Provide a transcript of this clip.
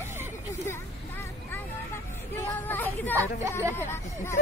You like that?